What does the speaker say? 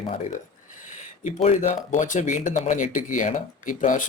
മാറിയത്. ഇപ്പോഴിതാ ബോച്ചെ വീണ്ടും നമ്മളെ ഞെട്ടിക്കുകയാണ്. ഈ പ്രാവശ്യം.